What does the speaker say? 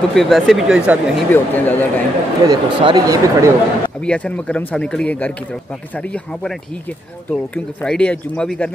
तो फिर वैसे भी चौधरी साहब यहीं पे होते हैं ज़्यादा टाइम। ये देखो सारे यहीं पे खड़े हो गए। अभी एहसन मुकर्रम साहब निकल गए घर की तरफ, बाकी सारे यहाँ पर हैं, ठीक है। तो क्योंकि फ्राइडे है, जुम्मा भी करना।